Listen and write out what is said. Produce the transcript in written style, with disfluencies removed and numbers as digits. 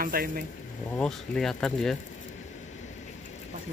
Pantai ini. Lolos kelihatan dia.